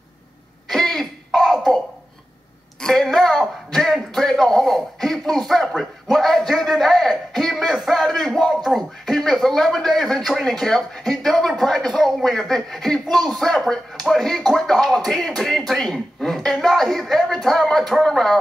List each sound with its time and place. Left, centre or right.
0.7 s throat clearing: centre
2.8 s a sound: centre
10.6 s a man's voice: centre